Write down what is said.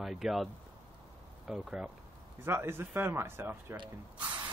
My god. Oh crap. Is the thermite set off, do you reckon?